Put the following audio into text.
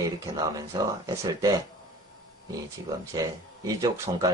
이렇게 나오면서 했을 때 이 지금 제 이쪽 손가락.